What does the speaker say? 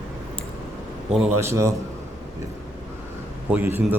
오늘 날씨는 보기 힘든.